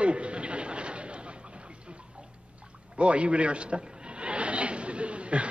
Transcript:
Boy, you really are stuck.